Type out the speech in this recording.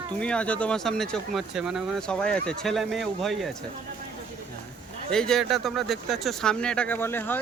তুমি আছো, তোমার সামনে চোখ মারছে, মানে ওখানে সবাই আছে, ছেলে মেয়ে উভয়ই আছে। হ্যাঁ। এই যে এটা তোমরা দেখতে পাচ্ছ সামনে, এটাকে বলে হয়।